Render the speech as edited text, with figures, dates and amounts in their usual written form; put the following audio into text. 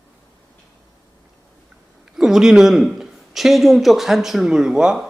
그러니까 우리는 최종적 산출물과